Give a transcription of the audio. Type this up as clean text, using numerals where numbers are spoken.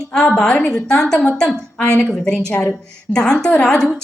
ఆ బాలుని వృత్తాంతం మొత్తం ఆయనకు వివరించారు. దాంతో రాజు.